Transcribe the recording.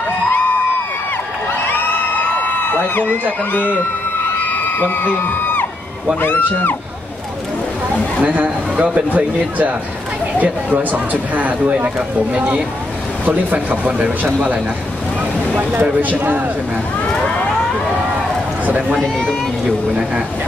หลายคนรู้จักกันดี One Thing One Direction นะฮะ ก็เป็นเพลงฮิตจาก Get 102.5 ด้วยนะครับผมในนี้เขาเรียกแฟนคลับ One Direction ว่าอะไรนะ Directioner ใช่ไหม แสดงว่าในนี้ต้องมีอยู่นะฮะ